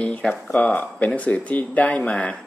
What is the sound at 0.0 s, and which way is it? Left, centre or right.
A woman's voice, left.